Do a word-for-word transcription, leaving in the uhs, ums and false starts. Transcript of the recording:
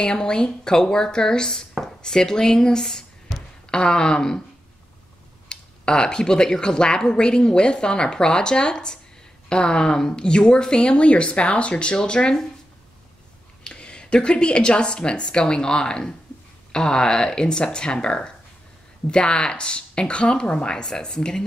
Family, coworkers, siblings, um, uh, people that you're collaborating with on a project, um, your family, your spouse, your children. There could be adjustments going on, uh, in September that, and compromises. I'm getting